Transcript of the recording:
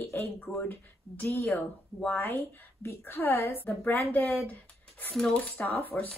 A good deal. Why? Because the branded snow stuff or